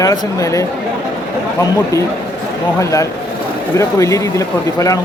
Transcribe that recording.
മലയാള സിനിമയിലെ മമ്മൂട്ടി, മോഹൻലാൽ ഇവരൊക്കെ വലിയ രീതിയിലെ പ്രതിഫലമാണ്.